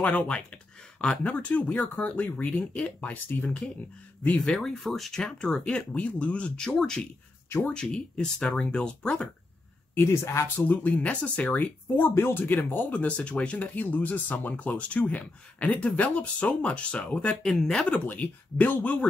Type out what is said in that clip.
I don't like it. Number two, we are currently reading It by Stephen King. The very first chapter of It, we lose Georgie. Georgie is Stuttering Bill's brother. It is absolutely necessary for Bill to get involved in this situation that he loses someone close to him. And it develops so much so that inevitably Bill will